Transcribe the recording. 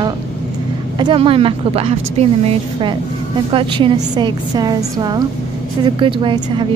I don't mind mackerel, but I have to be in the mood for it. They've got tuna steaks there as well. This is a good way to have your